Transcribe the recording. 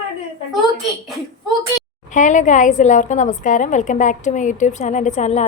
Hello guys, എല്ലാവർക്കും നമസ്കാരം. Welcome back to my YouTube channel. എന്റെ ചാനൽ.